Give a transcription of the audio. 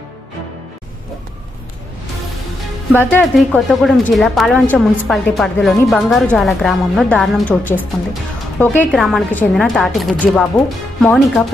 భద్రాద్రి కొత్తగూడెం జిల్లా పాల్వంచ మున్సిపాలిటీ పరిధిలోని బంగారుజాల గ్రామంలో దారుణం చోటు చేసుకుంది. ఒకే గ్రామానికి చెందిన తాటి బుజ్జిబాబు, మౌనిక